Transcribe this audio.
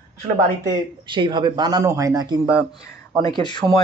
আসলে বাড়িতে সেইভাবে বানানো হয় না, কিংবা অনেকের সময়।